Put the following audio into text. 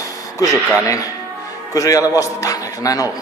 Kysykää, niin kysyjälle vastataan, eikö se näin ollut?